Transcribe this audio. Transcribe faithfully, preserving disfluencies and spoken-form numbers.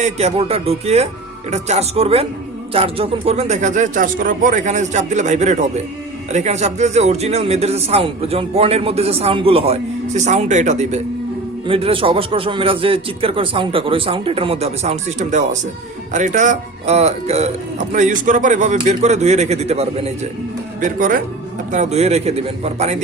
এই কেবলটা ঢুকিয়ে এটা চার্জ করবেন। চার্জ যখন করবেন, দেখা যায় চার্জ করার পর এখানে চাপ দিলে ভাইব্রেট হবে, আর এখানে চাপ দিলে যে অরিজিনাল মেয়েদের যে সাউন্ড, যেমন পর্নের মধ্যে যে সাউন্ডগুলো হয়, সেই সাউন্ডটা এটা দিবে। মেয়েদের সহবাস করার সময় মেয়েরা যে চিৎকার করে সাউন্ডটা করে, ওই সাউন্ডটা এটার মধ্যে হবে, সাউন্ড সিস্টেম দেওয়া আছে। আর এটা আহ, আপনারা ইউজ করার পর এভাবে বের করে ধুয়ে রেখে দিতে পারবেন। এই যে বের করে আপনারা ধুয়ে রেখে দিবেন, পানি।